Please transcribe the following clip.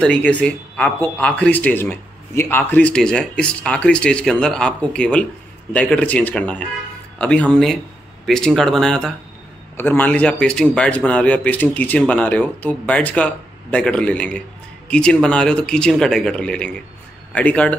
तरीके से आपको आखिरी स्टेज में, ये आखिरी स्टेज है, इस आखिरी स्टेज के अंदर आपको केवल die cutter change करना है। अभी हमने पेस्टिंग कार्ड बनाया था, अगर मान लीजिए आप पेस्टिंग बैज बना रहे हो या पेस्टिंग कीचेन बना रहे हो तो बैज का डाई कटर ले लेंगे, कीचेन बना रहे हो तो कीचेन का डाई कटर ले लेंगे, आईडी कार्ड।